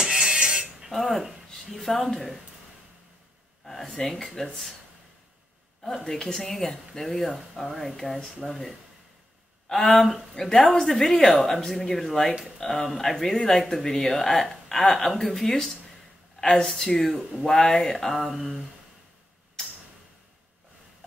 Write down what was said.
Oh, he found her. I think that's... Oh, they're kissing again. There we go. All right, guys. Love it. That was the video. I'm just gonna give it a like. I really like the video. I'm confused as to why.